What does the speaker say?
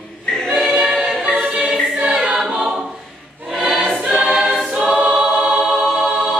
Este.